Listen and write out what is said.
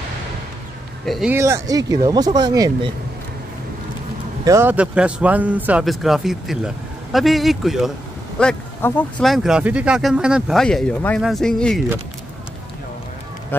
Ya, iki lah iki lho, masa koyo ngene. Ya the best one sehabis graffiti lah. Tapi iku yo, like apa selain graffiti kakek mainan banyak yo, mainan sing iki yo.